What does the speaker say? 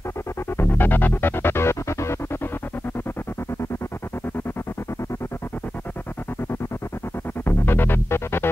(no speech)